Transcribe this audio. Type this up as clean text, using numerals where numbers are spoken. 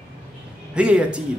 هي يتيم.